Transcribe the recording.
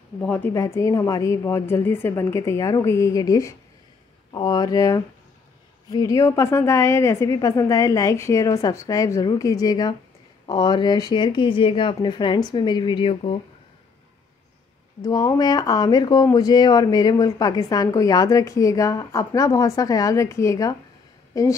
बहुत ही बेहतरीन हमारी बहुत जल्दी से बन के तैयार हो गई है ये डिश। और वीडियो पसंद आए, रेसिपी पसंद आए, लाइक शेयर और सब्सक्राइब ज़रूर कीजिएगा और शेयर कीजिएगा अपने फ्रेंड्स में मेरी वीडियो को। दुआओं में आमिर को, मुझे और मेरे मुल्क पाकिस्तान को याद रखिएगा। अपना बहुत सा ख्याल रखिएगा।